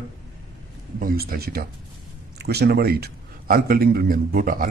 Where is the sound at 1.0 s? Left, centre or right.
Right.